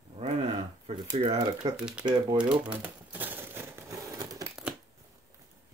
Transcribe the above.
Right now, if I can figure out how to cut this bad boy open.